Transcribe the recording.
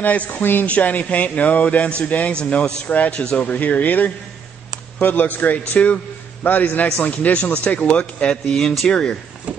Nice, clean, shiny paint, no dents or dings, and no scratches over here either. Hood looks great too. Body's in excellent condition. Let's take a look at the interior.